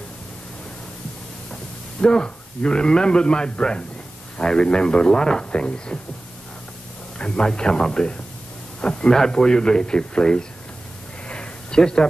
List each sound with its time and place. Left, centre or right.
1.5 s speech: centre
7.2 s speech: centre
11.2 s a sound: centre